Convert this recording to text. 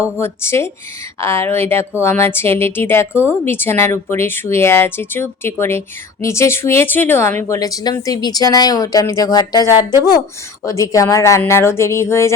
হচ্ছে। আর ওই দেখো আমার ছেলেটি দেখো বিছানার উপরে শুয়ে আছে চুপটি করে, নিচে শুয়েছিল। আমি বলেছিলাম তুই বিছানায় ওঠ, আমি তো ঘরটা ঝাড় দেবো, ওদিকে আমার রান্নারও দেরি হয়ে।